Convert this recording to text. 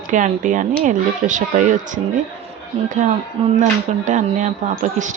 Okay aunty అని వెళ్ళి fresh up అయ్యి వచ్చింది. ఇంకా ముందు అనుకుంటే అన్నీ ఆ పాపకి ఇష్టం.